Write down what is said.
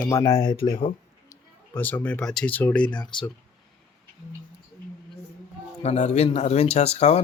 મહેમાન આવ્યા એટલે હો, બસ અમે પાછી છોડી નાખશું. અને અરવિંદ, અરવિંદ છાશ ખાવા.